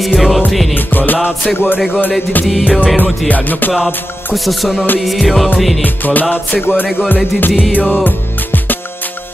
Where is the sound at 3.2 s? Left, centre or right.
Left.